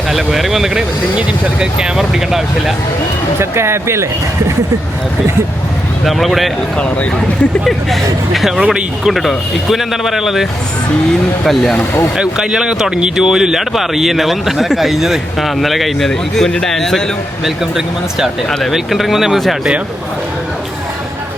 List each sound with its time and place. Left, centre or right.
0.1 s speech: centre
3.5 s speech: right
6.1 s speech: centre
7.6 s speech: centre
11.4 s speech: centre
12.1 s speech: centre